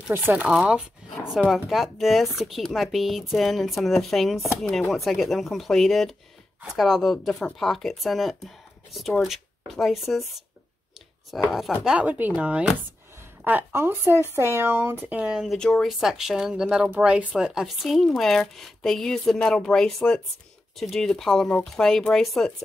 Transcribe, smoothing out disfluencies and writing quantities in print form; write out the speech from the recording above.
Off. So I've got this to keep my beads in and some of the things, you know, once I get them completed. It's got all the different pockets in it, storage places. So I thought that would be nice. I also found in the jewelry section the metal bracelet. I've seen where they use the metal bracelets to do the polymer clay bracelets.